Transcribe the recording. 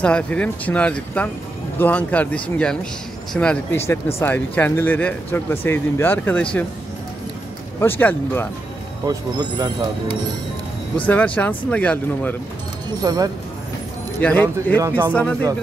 Misafirim Çınarcık'tan Duhan kardeşim gelmiş. Çınarcık'ta işletme sahibi kendileri. Çok da sevdiğim bir arkadaşım. Hoş geldin Duhan. Hoş bulduk Bülent abi. Bu sefer şansınla geldin umarım. Bu sefer Ya hep biz sana değil.